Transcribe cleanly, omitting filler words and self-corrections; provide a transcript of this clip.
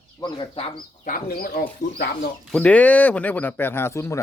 มันก็331มันออก03เนาะ พุ่นเด้พุ่นเด้พุ่นน่ะ850พุ่นน่ะ